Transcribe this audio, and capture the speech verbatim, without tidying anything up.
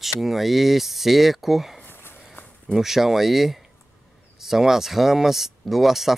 Aí seco no chão aí são as ramas do açafrão.